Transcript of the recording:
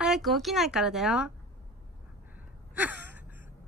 早く起きないからだよ。